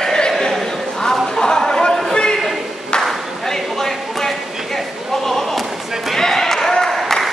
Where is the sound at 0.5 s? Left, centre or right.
Centre; by 3.1 s left.